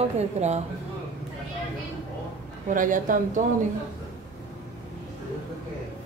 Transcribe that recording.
Que trajo. Por allá está Antonio.